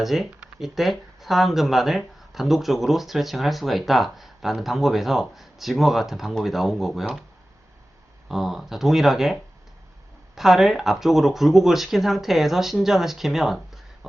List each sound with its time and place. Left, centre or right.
0.0 s speech: centre
8.3 s speech: centre